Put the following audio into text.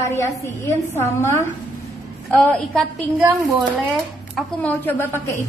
Variasiin sama ikat pinggang boleh. Aku mau coba pakai.